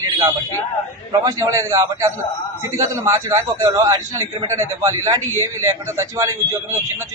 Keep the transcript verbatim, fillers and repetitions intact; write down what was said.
కాబట్టి, ప్రమోషన్ ఇవ్వలేదు కాబట్టి అతను స్థితిగతులు మార్చడానికి ఒక అడిషనల్ ఇంక్రిమెంట్ అనేది ఇవ్వాలి. ఇలాంటివి ఏమీ లేకుండా సచివాలయం ఉద్యోగం మీద ఒక చిన్న.